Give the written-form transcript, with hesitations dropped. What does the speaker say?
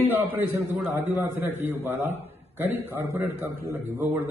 Operations కూడా ఆదివాసులకు ఇవ్వాలా, కానీ కార్పొరేట్ కంపెనీలకు ఇవ్వకూడదు.